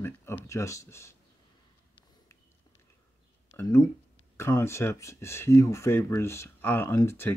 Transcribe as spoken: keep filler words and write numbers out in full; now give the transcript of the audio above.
Of justice. A new concept is he who favors I undertake.